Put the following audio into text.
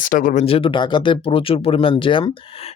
চেষ্টা করবেন, যেহেতু ঢাকাতে প্রচুর পরিমাণ জ্যাম।